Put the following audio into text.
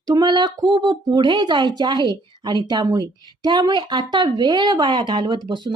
तुम्हाला खूप पुढे जायचे आहे आणि त्यामुळे आता वेळ वाया घालवत बसू.